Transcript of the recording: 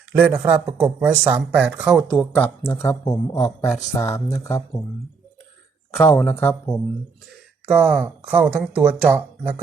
เลขนะครับประกบไว้ 38 เข้าตัวกลับนะครับผมออก 83 นะครับผม เข้านะครับผม ก็เข้าทั้งตัวเจาะแล้ว